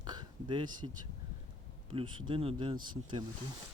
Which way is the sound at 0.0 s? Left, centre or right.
Centre.